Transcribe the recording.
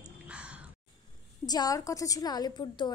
যাওয়ার কথা ছিল আলিপুরদুয়ার।